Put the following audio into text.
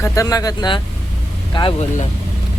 खतरनाक आहेत ना, काय बोलणार.